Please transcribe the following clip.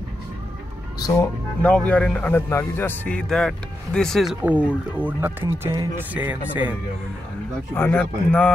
So now we are in Anantnag. You just see that this is old, old, nothing changed, same, same. Anantnag.